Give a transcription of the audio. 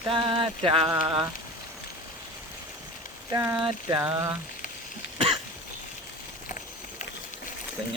Tata Tata.